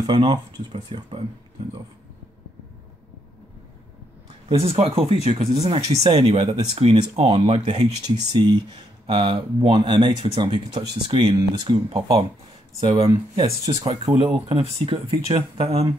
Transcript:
The phone off, just press the off button, turns off. But this is quite a cool feature because it doesn't actually say anywhere that the screen is on, like the HTC One M8, for example. You can touch the screen and the screen will pop on. So yeah, it's just quite a cool little kind of secret feature that